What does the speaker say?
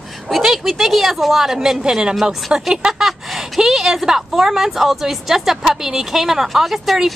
We think he has a lot of Min Pin in him mostly. He is about 4 months old, so he's just a puppy, and he came in on August 31st.